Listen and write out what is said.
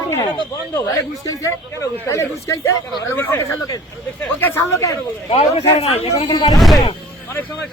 তাহলে ঘুষ খাইছে, তাহলে ঘুষ খাইছে, ওকে ছাড়লো কেন? ওকে ছাড়লো কেন? কাউকে ছাড়ে নাই, এখানে কোনো গাড়ি ছিল না। অনেক সময়।